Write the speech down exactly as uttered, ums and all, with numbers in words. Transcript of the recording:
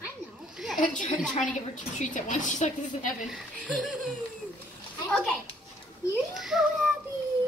I know. Yeah. I'm trying, trying to give her two treats at once. She's like, this is heaven. Okay. Here you go, Abby.